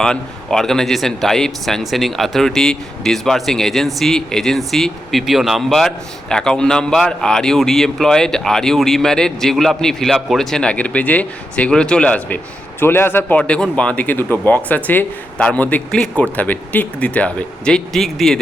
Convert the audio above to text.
Organization type, sanctioning authority, disbursing agency, agency PPO number, account number, are you re-employed, are you remarried, যেগুলো আপনি fill up করেছেন আগের পেজে সেগুলো চলে আসবে। চলে আসার পর দেখুন বাঁ দিকে দুটো বক্স আছে, তার মধ্যে ক্লিক করতে হবে, টিক দিতে হবে। যেই টিক দিয়ে